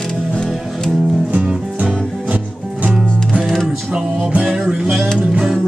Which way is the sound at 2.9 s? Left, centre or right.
Centre.